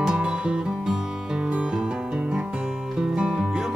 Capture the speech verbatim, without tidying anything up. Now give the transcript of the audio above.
You